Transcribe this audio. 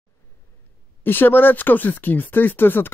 I siemaneczko wszystkim, z tej strony.